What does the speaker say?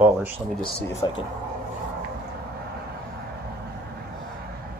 Polish. Let me just see if I can.